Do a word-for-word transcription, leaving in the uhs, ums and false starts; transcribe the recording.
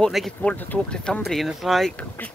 And they just wanted to talk to somebody, and it's like, just